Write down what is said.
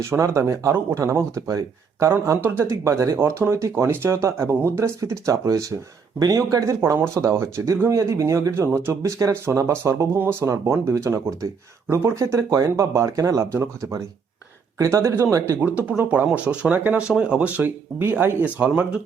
সোনার দামে আরও ওঠানামা হতে পারে, কারণ আন্তর্জাতিক বাজারে অর্থনৈতিক অনিশ্চয়তা এবং মুদ্রাস্ফীতির চাপ রয়েছে। বিনিয়োগকারীদের পরামর্শ দেওয়া হচ্ছে দীর্ঘমেয়াদী বিনিয়োগের জন্য 24 ক্যারেট সোনা বা সার্বভৌম সোনার বন্ড বিবেচনা করতে। রূপোর ক্ষেত্রে কয়েন বা বার কেনা লাভজনক হতে পারে। ক্রেতাদের জন্য একটি গুরুত্বপূর্ণ পরামর্শ, সোনা কেনার সময় অবশ্যই বিআইএস হলমার্কযুক্ত।